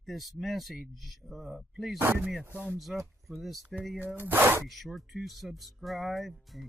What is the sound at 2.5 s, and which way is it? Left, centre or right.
Speech, centre.